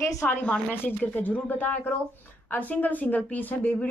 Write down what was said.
सारी बाण मैसेज करके जरूर बताया करो। और single single piece है बे।